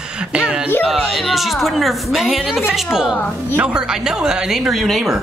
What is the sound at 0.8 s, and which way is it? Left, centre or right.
A woman's voice, centre.